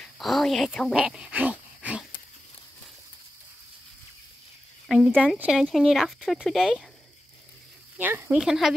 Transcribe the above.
Oh, you're so wet. Hi, hi. Are you done? Should I turn it off for today? Yeah, we can have